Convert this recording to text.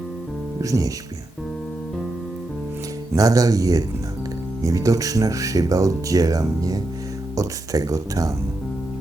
Już nie śpię. Nadal jednak niewidoczna szyba oddziela mnie od tego tam.